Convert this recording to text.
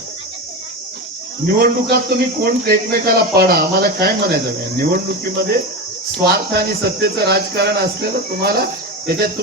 निवडणुकात तुम्ही कोण एकमेकाला पाडा, आम्हाला काय म्हणायचं नाही. निवडणुकीमध्ये स्वार्थ आणि सत्तेचं राजकारण असलेलं तुम्हाला त्याच्यात.